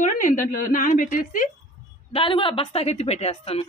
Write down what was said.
కూడా నేను దాంట్లో నానబెట్టేసి దాన్ని కూడా బస్తాకి ఎత్తి పెట్టేస్తాను.